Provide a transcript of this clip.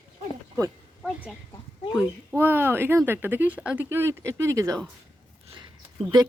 কই? ওই যে একটা। কই? ওয়াও, এখানে তো একটা। দেখি ওদিকে, একটু এদিকে যাও। দেখ।